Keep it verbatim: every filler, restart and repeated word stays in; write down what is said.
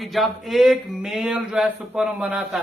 जब एक मेल जो है स्पर्म बनाता।